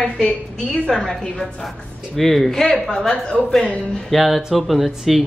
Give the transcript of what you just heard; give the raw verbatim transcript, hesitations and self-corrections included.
My fa- these are my favorite socks. It's weird. Okay, but let's open. Yeah, let's open. Let's see.